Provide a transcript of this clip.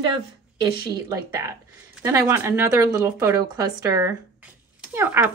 Of ishy like that. Then I want another little photo cluster, you know,